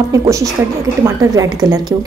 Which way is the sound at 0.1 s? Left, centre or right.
Centre.